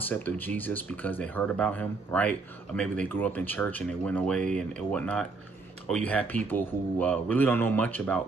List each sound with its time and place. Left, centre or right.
0.1 s speech: centre